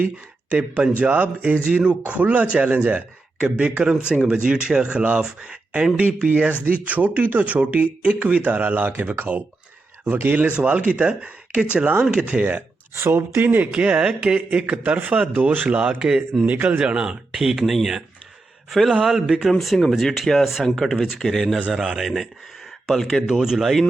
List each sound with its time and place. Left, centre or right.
0.5 s speech: right
6.8 s speech: right
13.1 s speech: right
13.7 s speech: right
16.0 s speech: centre
16.5 s speech: right
16.7 s speech: centre
22.0 s speech: centre
23.2 s speech: centre